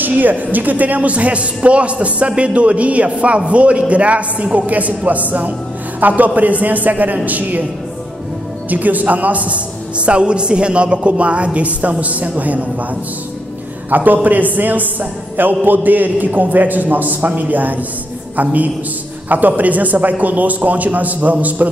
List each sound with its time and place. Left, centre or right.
0.0 s a man's voice: right
8.6 s a man's voice: right
13.8 s a man's voice: right